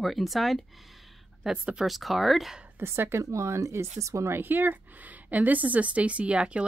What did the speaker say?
Or inside. That's the first card. The second one is this one right here. And this is a Stacey Yacula